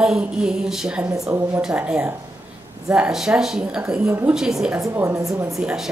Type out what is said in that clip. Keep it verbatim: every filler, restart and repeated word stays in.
A iya yin shi har na tsawon wata ɗaya. Za a sha shi, in aka iya huce sai a zuba wannan zuman sai a sha.